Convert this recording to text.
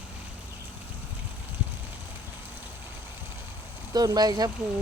ต้นใบชะพู